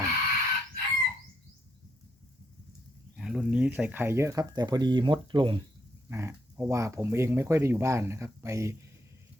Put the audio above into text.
รุ่นนี้ใส่ไข่เยอะครับ แต่พอดีมดลงนะเพราะว่าผมเองไม่ค่อยได้อยู่บ้านนะครับ ไป